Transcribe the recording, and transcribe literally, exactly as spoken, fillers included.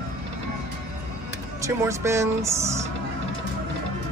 Two more spins.